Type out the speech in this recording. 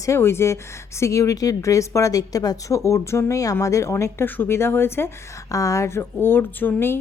ওই যে সিকিউরিটির ড্রেস পরা দেখতে পাচ্ছ, ওর জন্যই আমাদের অনেকটা সুবিধা হয়েছে, আর ওর জন্যেই।